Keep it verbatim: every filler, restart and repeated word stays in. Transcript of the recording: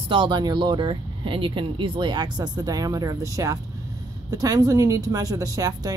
Installed on your loader, and you can easily access the diameter of the shaft. The times when you need to measure the shaft diameter.